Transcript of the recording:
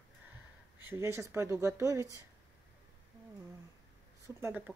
Все, я сейчас пойду готовить. Суп надо.